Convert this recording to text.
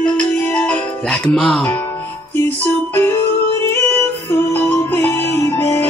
Like a mom. You're so beautiful, baby.